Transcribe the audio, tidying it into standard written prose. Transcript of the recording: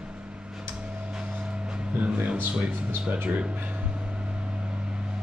And the ensuite for this bedroom.